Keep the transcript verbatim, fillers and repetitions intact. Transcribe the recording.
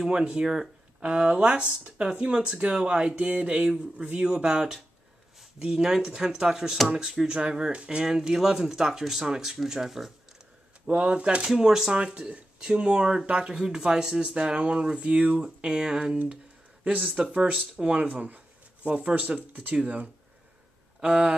One here. Uh, last, a few months ago, I did a review about the ninth and tenth Doctor Sonic Screwdriver and the eleventh Doctor Sonic Screwdriver. Well, I've got two more Sonic, two more Doctor Who devices that I want to review, and this is the first one of them. Well, first of the two, though. Uh,